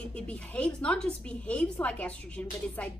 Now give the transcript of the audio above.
It behaves, not just behaves like estrogen, but it's